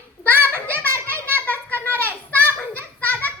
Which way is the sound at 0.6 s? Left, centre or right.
Left.